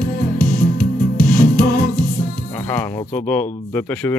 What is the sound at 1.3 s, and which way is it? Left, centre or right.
Music, left.